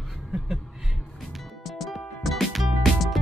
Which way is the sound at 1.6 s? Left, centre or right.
Centre.